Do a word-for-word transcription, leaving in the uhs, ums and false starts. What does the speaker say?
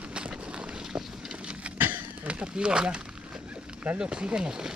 Ahorita tiro allá. Dale oxígeno.